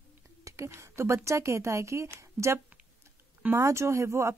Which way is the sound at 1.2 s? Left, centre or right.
Right.